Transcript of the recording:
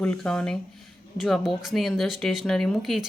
ભૂલકાઓને. જો આ બોક્સની અંદર સ્ટેશનરી મૂકી છે.